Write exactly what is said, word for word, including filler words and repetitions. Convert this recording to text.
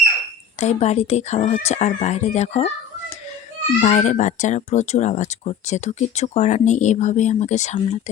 তাই বাড়িতেই খাওয়া হচ্ছে। আর বাইরে দেখো, বাইরে বাচ্চারা প্রচুর আওয়াজ করছে, তো কিচ্ছু করার নেই, এভাবেই আমাকে সামলাতে।